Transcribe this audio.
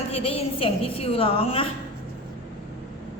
ทีได้ยินเสียงพี่ฟิวร้องนะ